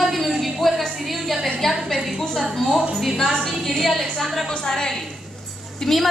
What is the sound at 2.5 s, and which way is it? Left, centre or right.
A woman's voice, centre.